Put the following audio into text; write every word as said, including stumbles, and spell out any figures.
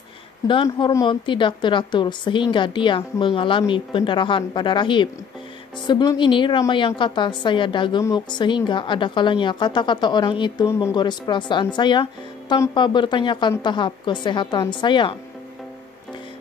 Dan hormon tidak teratur sehingga dia mengalami pendarahan pada rahim. Sebelum ini ramai yang kata saya dah gemuk sehingga ada kalanya kata-kata orang itu menggores perasaan saya tanpa bertanyakan tahap kesehatan saya.